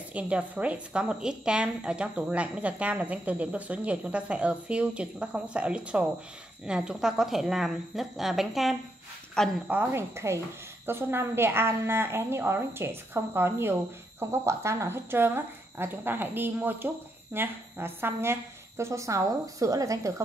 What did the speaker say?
In the fridge, có một ít cam ở trong tủ lạnh. Bây giờ cam là danh từ đếm được số nhiều, chúng ta sẽ a few chứ chúng ta không có xài a little. Chúng ta có thể làm nước bánh cam, an orange cake. Câu số 5, there aren't any oranges, không có nhiều, không có quả cam nào hết trơn á. Chúng ta hãy đi mua chút nha, some nha. Câu số 6, sữa là danh từ không.